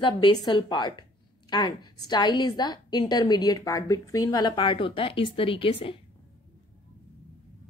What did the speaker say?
The basal part and style is the intermediate part, between वाला part होता है इस तरीके से।